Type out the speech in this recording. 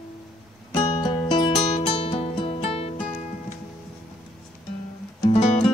(no speech)